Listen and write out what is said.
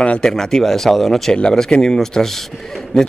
Alternativa del sábado noche. La verdad es que ni nuestras